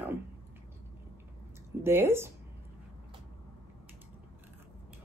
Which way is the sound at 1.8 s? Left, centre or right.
Centre.